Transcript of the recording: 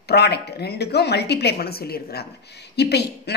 Product ரெண்டுக்கும் multiply பண்ண சொல்லியிருக்கிறாங்க. இப்போ.